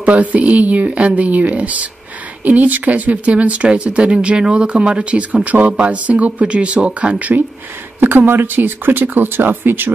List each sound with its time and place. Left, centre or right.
0.0 s speech: right
8.3 s speech: right